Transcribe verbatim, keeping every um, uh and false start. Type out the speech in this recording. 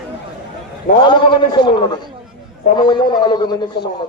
నాలుగు నిమిషములు ఉన్నది. సమయము నాలుగు నిమిషములు ఉన్నది.